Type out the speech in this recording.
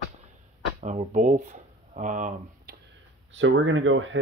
We're both. So we're going to go ahead.